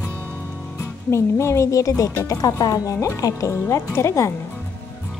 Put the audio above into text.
මෙන්න මේ විදියට දෙකට කපාගෙන ඇටේ ඉවත් කරගන්නවා.